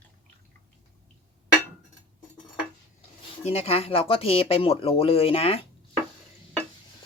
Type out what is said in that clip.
นี่นะคะ เราก็เทไปหมดโหลเลยนะ